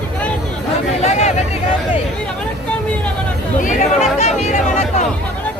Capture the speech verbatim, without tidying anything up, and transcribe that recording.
தமிழக வெற்றி கழகத்தை. வீர வணக்கம், வீர வணக்கம். வீர வணக்கம், வீர வணக்கம்.